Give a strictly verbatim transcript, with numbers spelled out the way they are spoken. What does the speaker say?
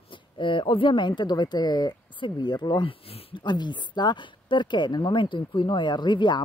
Eh, ovviamente dovete seguirlo a vista, perché nel momento in cui noi arriviamo